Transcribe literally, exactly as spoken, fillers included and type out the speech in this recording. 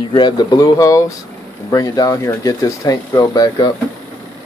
You grab the blue hose and bring it down here and get this tank filled back up.